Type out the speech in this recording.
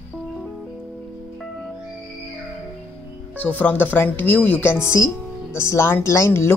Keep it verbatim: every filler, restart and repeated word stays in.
So from the front view you can see the slant line looks.